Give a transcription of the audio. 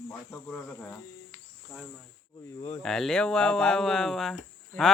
अरे वा वा वा वा.